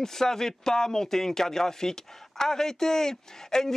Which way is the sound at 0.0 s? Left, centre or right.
Centre.